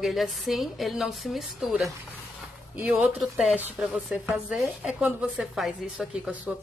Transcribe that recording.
Ele assim, ele não se mistura. E outro teste para você fazer é quando você faz isso aqui com a sua